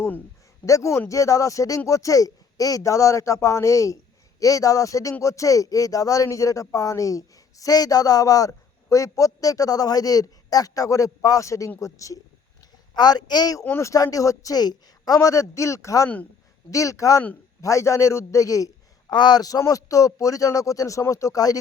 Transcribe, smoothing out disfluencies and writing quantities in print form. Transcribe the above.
দেখুন যে দাদা সেটিং করছে, এই দাদার একটা পা নেই। এই দাদা সেটিং করছে, এই দাদার নিজের একটা পা নেই। সেই দাদা আবার ওই প্রত্যেকটা দাদা ভাইদের একটা করে পা সেটিং করছে। আর এই অনুষ্ঠানটি হচ্ছে আমাদের দিল খান ভাইজানের উদ্যোগে। আর সমস্ত পরিচালনা করছেন সমস্ত কাহিনী।